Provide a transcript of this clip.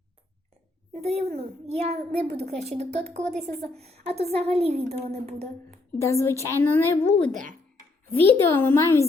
Дивно, я не буду краще доторкуватися, а то взагалі відео не буде. Да, звичайно, не буде. Відео ми маємо.